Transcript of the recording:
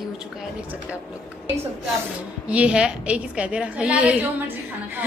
हो चुका है, देख सकते हैं आप लोग, देख सकते हैं आप लोग। ये है एक ही कह दे रहा है, ये जो मर्जी खाना खाओ।